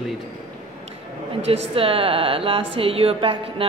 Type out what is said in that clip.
Lead. And just last year, you are back now.